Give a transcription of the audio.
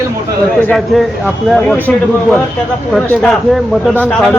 प्रत्येकाचे आपल्या व्हॉट्सअप ग्रुपवर प्रत्येकाचे मतदान काढून.